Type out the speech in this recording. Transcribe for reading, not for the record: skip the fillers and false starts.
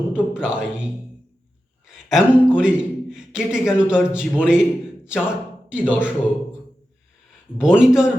হতো প্রায়ই। এমন করেই কেটে গেল তার জীবনের 4টি দশক। বনিতার।